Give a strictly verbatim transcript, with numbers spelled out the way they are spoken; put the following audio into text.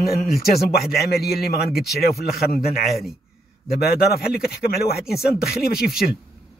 نلتزم بواحد العملية اللي ما غنقدش عليها وفي الآخر نبدا نعاني. دابا هذا راه بحال اللي كتحكم على واحد الإنسان تدخليه باش يفشل.